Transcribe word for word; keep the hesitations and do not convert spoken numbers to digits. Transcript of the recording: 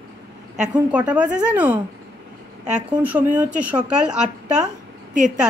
এখন কটা বাজে জানো? এখন সময় হচ্ছে সকাল আটটা তেতাল্লিশ।